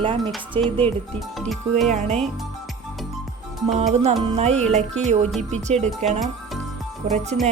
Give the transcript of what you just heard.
എല്ലാം മിക്സ് ചെയ്തെടുത്തിരിക്കുകയാണ്. മാവ് നന്നായി ഇളക്കി യോജിപ്പിച്ചെടുക്കണം. കുറച്ച്.